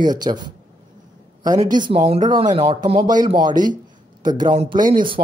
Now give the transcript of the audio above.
UHF. When it is mounted on an automobile body, the ground plane is